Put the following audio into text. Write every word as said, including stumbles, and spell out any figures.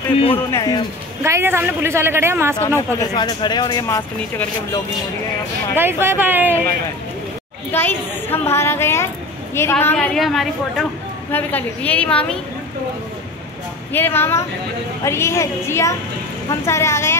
Bore होने आए हम। गाइस सामने पुलिस वाले खड़े हैं, मास्क अपना ऊपर पुलिस वाले खड़े हैं और ये मास्क नीचे करके व्लॉगिंग हो रही है यहाँ पे। Guys bye bye. Guys हम बाहर आ गए हैं। ये रही मामी, आ रही है हमारी फोटो, मैं भी कर ली। ये रही मामी, ये रहे मामा और ये है जिया। हम सारे आ गए हैं।